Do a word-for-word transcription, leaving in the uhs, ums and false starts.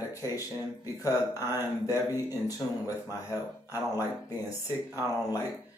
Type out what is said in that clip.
Medication because I am very in tune with my health. I don't like being sick. I don't like